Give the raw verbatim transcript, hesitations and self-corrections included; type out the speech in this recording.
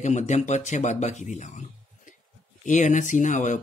કે મધ્યમ પદ છે, બાદબાકીથી લાવવાનું. એ અને સીના અવયવ.